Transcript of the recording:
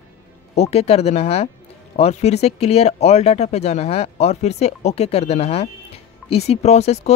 Okay कर देना है और फिर से clear all data पे जाना है और फिर से ओके कर देना है। इसी प्रोसेस को।